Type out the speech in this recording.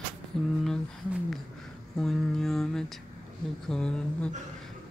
إن الحمد والنعمة لك والملك.